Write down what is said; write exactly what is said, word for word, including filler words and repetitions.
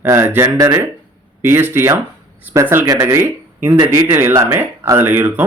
Gender, P S T M, special category, இந்த detail எல்லாமே அதில் இருக்கும்.